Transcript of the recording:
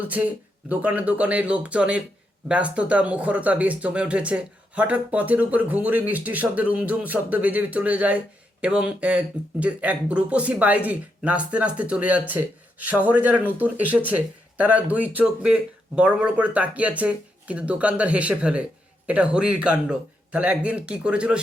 চলছে, দোকানে দোকানে লোকজনের ব্যস্ততা, মুখরতা বেশ জমে উঠেছে। হঠাৎ পথের উপর ঘুঙুরে মিষ্টির শব্দে রুমঝুম শব্দ বেজে চলে যায় এবং যে এক রূপসী বাইজি নাচতে নাচতে চলে যাচ্ছে। শহরে যারা নতুন এসেছে তারা দুই চোখ বেয়ে বড় বড় করে তাকিয়ে আছে, কিন্তু দোকানদার হেসে ফেলে, এটা হরির কাণ্ড। তাহলে একদিন কি করেছিল?